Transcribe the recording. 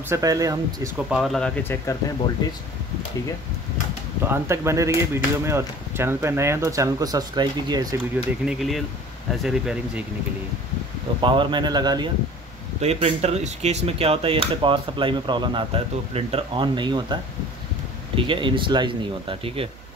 सबसे पहले हम इसको पावर लगा के चेक करते हैं वोल्टेज, ठीक है। तो अंत तक बने रहिए वीडियो में, और चैनल पर नए हैं तो चैनल को सब्सक्राइब कीजिए ऐसे वीडियो देखने के लिए, ऐसे रिपेयरिंग देखने के लिए। तो पावर मैंने लगा लिया। तो ये प्रिंटर इस केस में क्या होता है, ऐसे पावर सप्लाई में प्रॉब्लम आता है तो प्रिंटर ऑन नहीं होता, ठीक है, इनिशियलाइज नहीं होता, ठीक है।